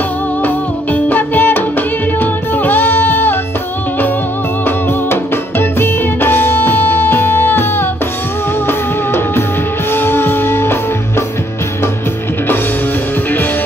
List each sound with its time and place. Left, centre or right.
0.4 s music: left
4.6 s music: left